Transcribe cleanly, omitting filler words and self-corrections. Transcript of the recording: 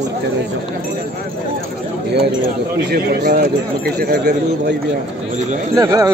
ديالو هذا كلشي برا، هذوك ما كاينش غير قالوا بغا يبيع. لا باعوا.